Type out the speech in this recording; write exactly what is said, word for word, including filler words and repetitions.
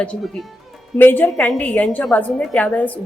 होती. Major candy यांच्या बाजूने त्यावेळेस.